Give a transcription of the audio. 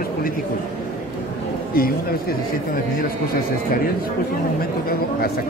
Políticos. Y una vez que se sientan a definir las cosas, ¿estarían dispuestos en un momento dado a sacar?